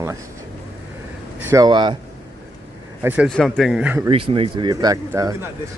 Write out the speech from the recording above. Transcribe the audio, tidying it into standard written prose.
So I said something recently to the effect,